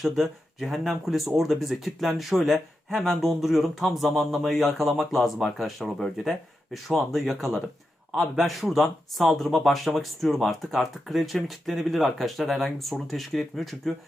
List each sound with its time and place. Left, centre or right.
0.0 s speech: centre